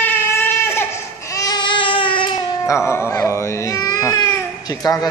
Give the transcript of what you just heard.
Ôi. Chị cang.